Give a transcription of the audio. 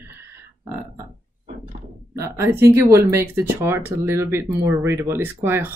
I think it will make the chart a little bit more readable. It's quite